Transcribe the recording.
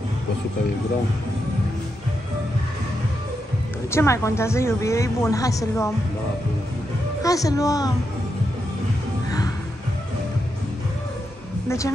100 de grame. Ce mai contează, iubi? E bun, hai să luăm. Da, bun. Hai să luăm. De ce?